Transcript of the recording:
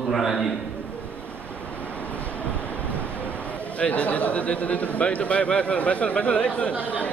Kurang aja. এই।